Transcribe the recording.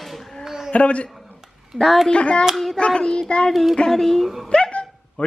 할아버지. 다리 다리 다리 다리 다리.